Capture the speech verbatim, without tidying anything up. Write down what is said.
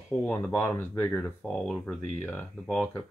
Hole on the bottom is bigger to fall over the, uh, the ball cup.